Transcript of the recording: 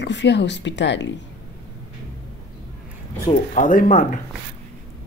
Alikufia hospitali. So are they mad?